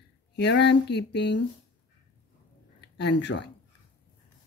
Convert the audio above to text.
Here I am keeping and drawing.